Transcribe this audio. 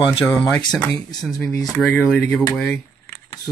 Bunch of them. Mike sends me these regularly to give away. This